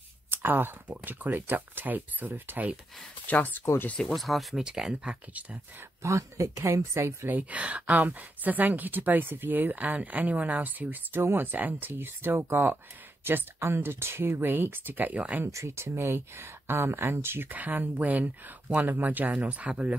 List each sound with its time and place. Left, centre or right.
0.3 s speech: right
3.3 s speech: left
4.0 s speech: centre
4.6 s speech: centre
5.0 s speech: right
6.0 s speech: right
7.2 s speech: right
15.4 s speech: right
17.5 s speech: right